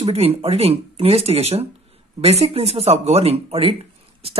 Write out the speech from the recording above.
Between auditing, investigation, basic principles of governing audit.